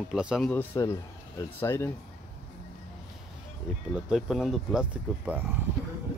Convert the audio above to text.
Reemplazando es el siren y pues le estoy poniendo plástico para.